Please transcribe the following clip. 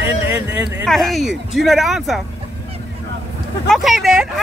I hear you. Do you know the answer? No. Okay then.